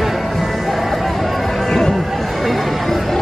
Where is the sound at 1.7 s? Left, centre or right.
Centre.